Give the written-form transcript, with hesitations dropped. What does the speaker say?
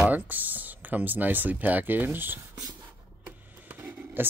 Box comes nicely packaged.